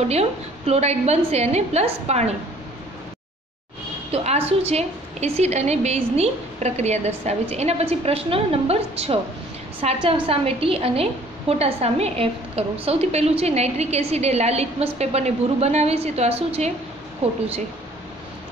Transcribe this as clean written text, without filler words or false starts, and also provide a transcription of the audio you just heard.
Sodium chloride બનશે અને plus પાણી. તો આ શું છે? એસિડ અને બેઝની પ્રક્રિયા દર્શાવે છે. એના પછી પ્રશ્ન નંબર 6, સાચા સામે ટી અને ખોટા સામે એફ કરો. સૌથી પહેલું છે, નાઇટ્રિક એસિડ એ લાલ લિટમસ પેપરને ભૂરું બનાવે છે. તો આ શું છે? ખોટું છે.